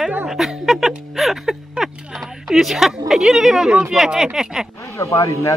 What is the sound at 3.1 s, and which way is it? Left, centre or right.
A woman's voice, centre.